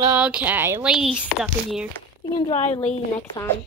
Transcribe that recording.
Okay, lady's stuck in here. We can drive lady next time.